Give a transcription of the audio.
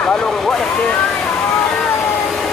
Lalu buat nanti.